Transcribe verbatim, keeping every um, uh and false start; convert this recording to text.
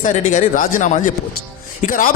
రెడ్డి గారి రాజీనామా అని చెప్పవచ్చు. ఇక రాబోయే.